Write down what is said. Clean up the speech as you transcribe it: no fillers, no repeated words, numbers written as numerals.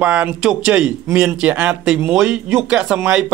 បានជោគជ័យ មានជាអាទិ៍ទី1 យុគសម័យ។